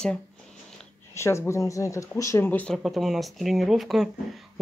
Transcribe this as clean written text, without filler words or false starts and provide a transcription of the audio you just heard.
Сейчас будем за этот кушаем быстро, потом у нас тренировка.